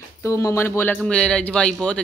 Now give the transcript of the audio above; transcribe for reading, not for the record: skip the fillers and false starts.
तो मम्मा ने बोला कि मेरा जवाई बहुत।